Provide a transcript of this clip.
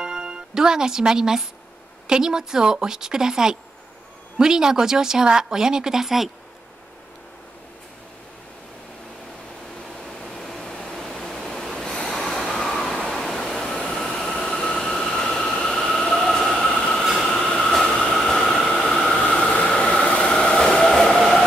ドアが閉まります。手荷物をお引きください。無理なご乗車はおやめください。